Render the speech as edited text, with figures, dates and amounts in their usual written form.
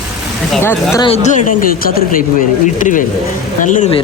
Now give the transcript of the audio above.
ഞാൻ എത്ര ഇതുമായിട്ട് ഞാൻ കേൾക്കാത്തൊരു ടൈപ്പ് പേര് വിട്രിവേൽ, നല്ലൊരു പേര്.